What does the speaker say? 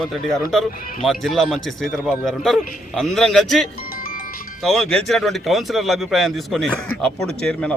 రెడ్డి గారు ఉంటారు, మా జిల్లా మంచి శ్రీధర్ బాబు గారు ఉంటారు. అందరం కలిసి గెలిచినటువంటి కౌన్సిలర్ల అభిప్రాయం తీసుకొని అప్పుడు చైర్మన్.